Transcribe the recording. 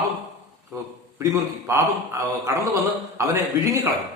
പിടിമുറുക്കി, പാപം കടന്നു വന്ന് അവനെ വിഴുങ്ങിക്കളഞ്ഞു.